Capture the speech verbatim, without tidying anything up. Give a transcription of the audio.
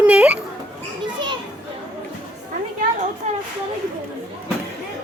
Ne? Bir şey. Anne gel o taraflara gidelim.